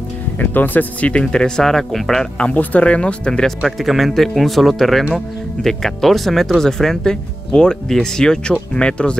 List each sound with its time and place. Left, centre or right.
0.4 s speech: left
1.1 s speech: centre
2.3 s speech: left; by 3.7 s centre
3.8 s speech: centre; by 9.1 s left